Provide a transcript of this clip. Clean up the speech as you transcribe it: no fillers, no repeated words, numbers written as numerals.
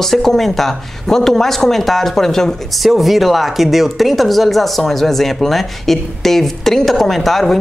Você comentar. Quanto mais comentários, por exemplo, se eu vir lá que deu 30 visualizações, um exemplo, né? E teve 30 comentários, vou